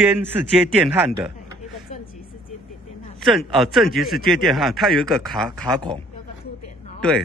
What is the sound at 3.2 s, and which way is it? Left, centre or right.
Speech, centre.